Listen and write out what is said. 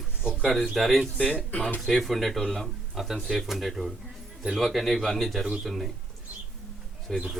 ఒక్కరి ధరిస్తే మనం సేఫ్ ఉండేటోళ్ళం, అతను సేఫ్ ఉండేటోడు. తెలియకనే ఇవన్నీ జరుగుతున్నాయి. సో ఇది.